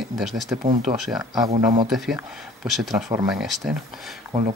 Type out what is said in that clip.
Desde este punto, o sea, hago una homotecia, pues se transforma en este, ¿no? Con lo